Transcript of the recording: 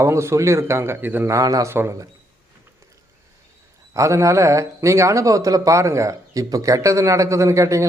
அவங்க சொல்லியிருக்காங்க, இது நானாக சொல்லலை. அதனால் நீங்கள் அனுபவத்தில் பாருங்கள். இப்போ கெட்டது நடக்குதுன்னு கேட்டிங்கன்னா.